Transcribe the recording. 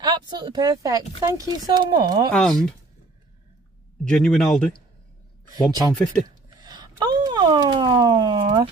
Absolutely perfect. Thank you so much. And genuine Aldi, £1.50. Oh,